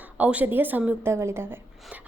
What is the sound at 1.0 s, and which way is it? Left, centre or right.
Speech, right.